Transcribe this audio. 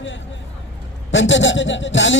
45.